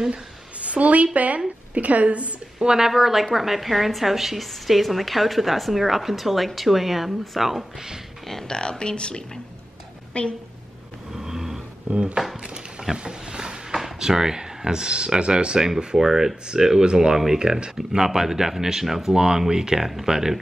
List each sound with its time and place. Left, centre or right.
0.7 s a woman's voice: right
2.6 s speech: right
3.0 s a woman's voice: centre
8.5 s a woman's voice: left
11.1 s vehicle: centre
11.9 s speech: right
12.9 s a sound: right
13.9 s speech: centre
16.0 s speech: centre
19.1 s speech: right